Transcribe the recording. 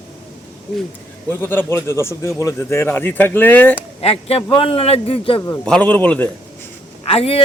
ওই কথাটা বলে দে, দর্শকদের বলে দে যে রাজি থাকলে একটা ফোন না দুইটা ফোন। ভালো করে বলে দে। আজি।